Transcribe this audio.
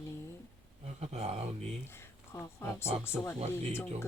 นี้ และคาถาเหล่านี้ ขอความสุขสวัสดีจงเกิ